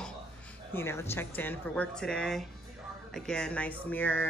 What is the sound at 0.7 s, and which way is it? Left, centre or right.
A woman's voice, centre.